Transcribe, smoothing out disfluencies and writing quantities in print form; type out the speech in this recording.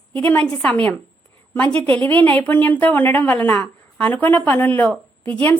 ఇది మంచి సమయం. మంచి తెలివి నైపుణ్యంతో ఉండడం వలన అనుకున్న పనుల్లో విజయం.